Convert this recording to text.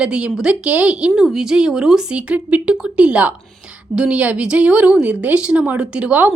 ಎಂಬುದಕ್ಕೆ ಇನ್ನು ವಿಜಯ್ ಅವರು ಸೀಕ್ರೆಟ್ ಬಿಟ್ಟುಕೊಟ್ಟಿಲ್ಲ. ದುನಿಯಾ ವಿಜಯ್ ಅವರು ನಿರ್ದೇಶನ ಮಾಡುತ್ತಿರುವ.